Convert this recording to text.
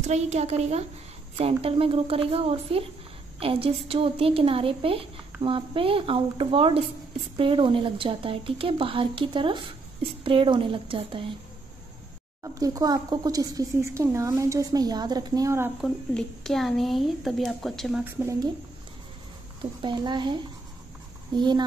दूसरा ये क्या करेगा, सेंटर में ग्रो करेगा और फिर एजेस जो होती हैं किनारे पे, वहाँ पे आउटवर्ड स्प्रेड होने लग जाता है, ठीक है, बाहर की तरफ स्प्रेड होने लग जाता है। अब देखो आपको कुछ स्पीसीज के नाम हैं जो इसमें याद रखने हैं और आपको लिख के आने हैं ये, तभी आपको अच्छे मार्क्स मिलेंगे। तो पहला है ये नाम।